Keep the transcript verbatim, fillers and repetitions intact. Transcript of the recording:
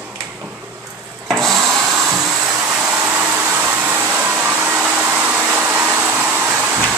(no speech)